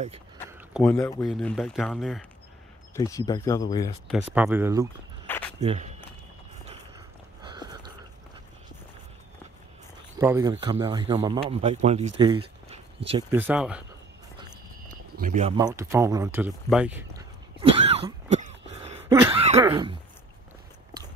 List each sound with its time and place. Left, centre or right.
0.5 s a sound: centre
0.8 s speech: centre
2.9 s speech: centre
4.3 s speech: centre
5.2 s walk: centre
5.6 s walk: right
7.4 s a sound: centre
10.1 s speech: centre
13.4 s speech: centre
15.1 s a sound: right
19.3 s throat clearing: right